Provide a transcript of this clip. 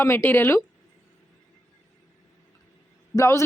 Material. Blouse.